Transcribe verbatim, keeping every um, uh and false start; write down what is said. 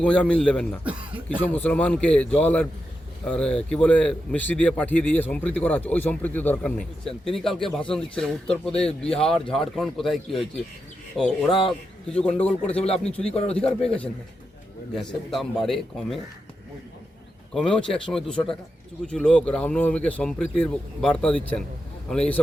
গোঁজা মিল দেবেন না। কিছু মুসলমানকে জল আর আর কি বলে মিষ্টি দিয়ে পাঠিয়ে দিয়ে সম্প্রীতি করা হচ্ছে, ওই সম্প্রীতি দরকার নেই। তিনি কালকে ভাষণ দিচ্ছিলেন উত্তরপ্রদেশ, বিহার, ঝাড়খণ্ড কোথায় কী হয়েছে, ও ওরা কিছু গন্ডগোল করেছে বলে আপনি চুরি করার অধিকার পেয়ে গেছেন। গ্যাসের দাম বাড়ে কমে, কমেওছে একসময় দুশো টাকা। কিছু কিছু লোক রামনবমীকে সম্প্রীতির বার্তা দিচ্ছেন, মানে এইসব।